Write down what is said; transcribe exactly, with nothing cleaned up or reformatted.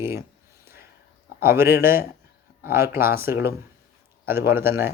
അവരുടെ ആ ക്ലാസ്സുകളും അതുപോലെ തന്നെ.